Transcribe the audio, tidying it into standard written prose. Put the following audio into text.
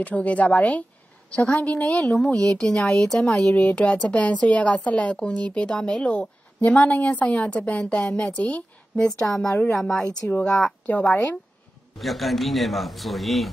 ထိုးခဲ့ကြပါတယ်။ရခိုင်ပြည်နယ်ရဲ့လူမှုရေး၊ပညာရေး၊ကျန်းမာရေးတွေအတွက်ဂျပန်အစိုးရကဆက်လက်ကူညီပေးသွားမယ်လို့မြန်မာနိုင်ငံဆိုင်ရာဂျပန်သံအမတ်ကြီးမစ္စတာမာရူယာမာအီချီရိုကပြောပါတယ် ။ရခိုင်ပြည်နယ်မှာဆိုရင်